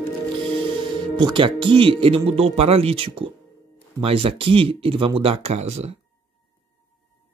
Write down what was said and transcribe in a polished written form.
Porque aqui ele mudou o paralítico, mas aqui ele vai mudar a casa.